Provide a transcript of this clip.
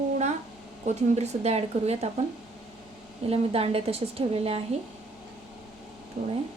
थोडा कोथिंबीरसुद्धा ॲड करूयात आपण. याला मी दांडे तसेच ठेवलेले आहे थोडे.